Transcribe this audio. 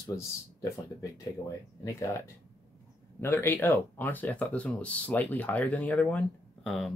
Was definitely the big takeaway. And it got another 8.0. Honestly, I thought this one was slightly higher than the other one.